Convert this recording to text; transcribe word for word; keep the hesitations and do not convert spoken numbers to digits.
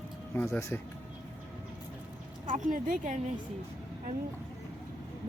মাছ আছে। আপনি দেখে এনেছি আমি।